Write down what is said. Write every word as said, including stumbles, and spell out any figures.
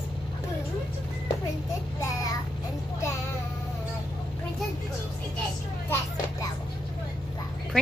Boo, Princess Bella, and then Princess Boo, and then that's Bella. Bella.